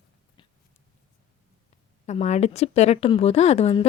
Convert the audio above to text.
நம்ம அடித்து பெரட்டும் போது அது வந்து